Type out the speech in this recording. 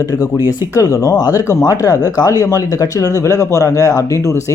இருக்கக்கூடிய சிக்கல்களும் அதற்கு மாற்றாக காளியம்மாள் இந்த கட்சியிலிருந்து விலக போறாங்க அப்படின்ற ஒரு